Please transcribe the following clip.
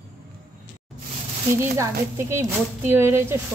Fridge আগের থেকেই ভর্তি হয়ে রয়েছে।